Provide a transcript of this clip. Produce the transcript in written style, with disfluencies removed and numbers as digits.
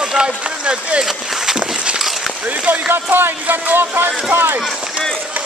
Guys, get in there, dig. There you go, you got time. You got all kinds of time.